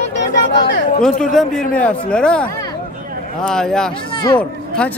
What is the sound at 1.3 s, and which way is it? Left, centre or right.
A man's voice, centre.